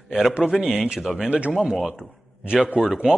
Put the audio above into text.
era proveniente da venda de uma moto. De acordo com a